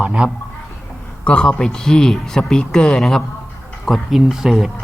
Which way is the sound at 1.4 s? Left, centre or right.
Centre.